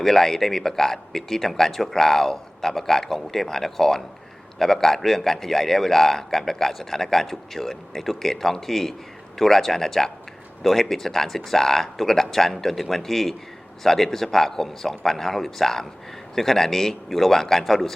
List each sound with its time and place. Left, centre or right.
0.0 s a man's voice: centre